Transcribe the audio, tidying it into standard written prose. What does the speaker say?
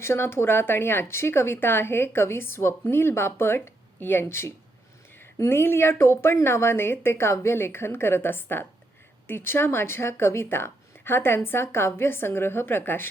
अर्चना थोरात आणि आजची कविता आहे कवी स्वप्नील बापट यांची. नील या टोपण नावाने ते काव्यलेखन करत असतात. तिच्या माझ्या कविता हा त्यांचा काव्यसंग्रह प्रकाशित.